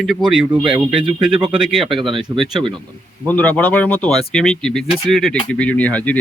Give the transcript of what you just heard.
24 YouTube এবং Facebook পেজের পক্ষ থেকে আপনাকে জানাই শুভেচ্ছা অভিনন্দন। বন্ধুরা, বরাবরের মতো আজকে আমি একটি বিজনেস রিলেটেড একটি ভিডিও নিয়ে হাজির।